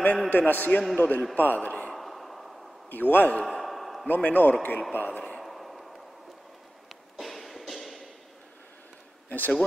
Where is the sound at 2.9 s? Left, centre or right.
Left.